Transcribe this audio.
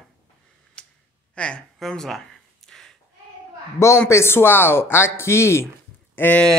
É, vamos lá. Bom, pessoal, aqui é.